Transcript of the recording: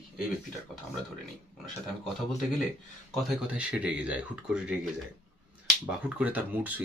এই ব্যক্তিটার কথা আমরা ধরে নিই। ওনার সাথে আমি কথা বলতে গেলে কথায় কথায় সে রেগে যায়, হুট করে রেগে যায় বা হুট করে তার মুড।